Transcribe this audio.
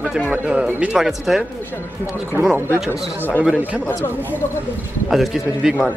Mit dem Mietwagen ins Hotel. Ich gucke immer noch auf den Bildschirm, es ist angewöhnt, in die Kamera zu gucken. Also jetzt geht's mit dem Wegen mal.